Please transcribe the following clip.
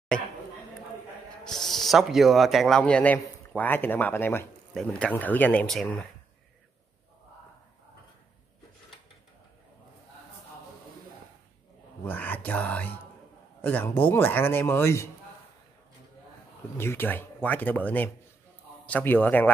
Sóc dừa Càng Long nha anh em. Quá trời nó mập anh em ơi. Để mình cân thử cho anh em xem. Lạ trời, nó gần 4 lạng anh em ơi. Như trời, quá trời nó bự anh em. Sóc dừa ở Càng Long.